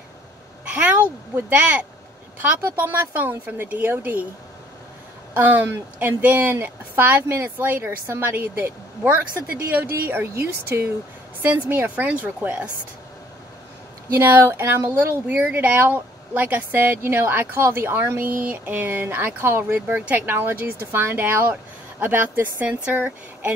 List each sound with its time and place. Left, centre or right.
0.7 s speech: right
5.3 s speech: right
11.9 s speech: centre
14.1 s speech: right
15.2 s speech: centre